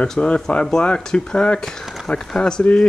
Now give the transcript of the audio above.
XY5 black, 2-pack, high capacity.